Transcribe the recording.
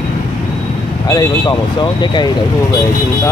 Ở đây vẫn còn một số trái cây để mua về chưng Tết.